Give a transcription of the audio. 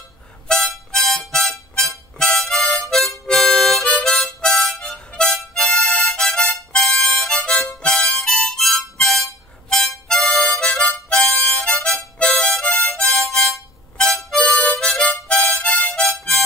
(no speech)